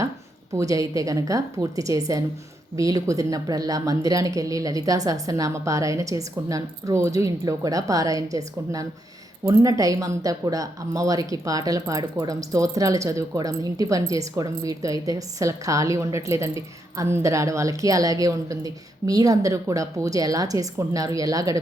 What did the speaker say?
పూజ అయితే కనుక పూర్తి చేశాను. వీలు కుదిరినప్పుడల్లా మందిరానికి వెళ్ళి లలితా సహస్రనామ పారాయణ చేసుకుంటున్నాను. రోజు ఇంట్లో కూడా పారాయణ చేసుకుంటున్నాను. ఉన్న టైం అంతా కూడా అమ్మవారికి పాటలు పాడుకోవడం, స్తోత్రాలు చదువుకోవడం, ఇంటి పని చేసుకోవడం, వీటితో అయితే అస్సలు ఖాళీ ఉండట్లేదండి. అందరు ఆడవాళ్ళకి అలాగే ఉంటుంది. మీరందరూ కూడా పూజ ఎలా చేసుకుంటున్నారు, ఎలా